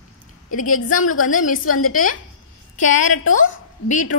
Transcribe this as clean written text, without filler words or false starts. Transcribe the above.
இதுக்கு எக்ஸாம்பிளுக்கு வந்து மிஸ் வந்துட்டு கேரட்டும் பீட்ரூட்.